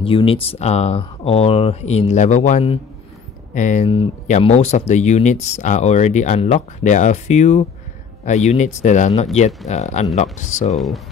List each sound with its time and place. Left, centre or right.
0.0 s speech: centre